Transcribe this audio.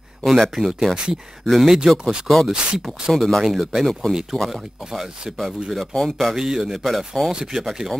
On a pu noter ainsi le médiocre score de 6% de Marine Le Pen au premier tour à Paris. Enfin, c'est pas à vous que je vais l'apprendre, Paris n'est pas la France, et puis il n'y a pas que les grandes